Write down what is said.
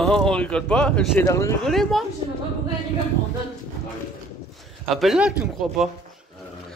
On rigole pas, j'ai l'air de rigoler moi. Je sais pas pourquoi elle rigole, Brandon. Appelle-la, tu me crois pas.